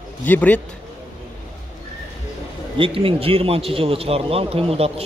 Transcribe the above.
Гибрид, 2020 жылы чыгарылган, кыймылдаткыч.